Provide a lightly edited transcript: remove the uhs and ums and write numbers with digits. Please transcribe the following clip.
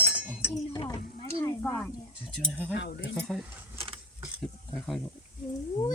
กินหอมไม้ไผ่มากเลย ค่อยๆค่อยๆค่อยๆลูก